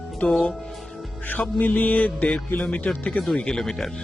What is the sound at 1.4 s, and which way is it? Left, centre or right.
Music, left.